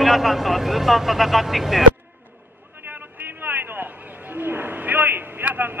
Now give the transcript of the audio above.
皆さんとはずっと戦ってきて、本当にチーム愛の強い皆さんが。